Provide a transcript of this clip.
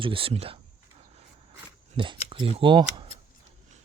주겠습니다. 네, 그리고.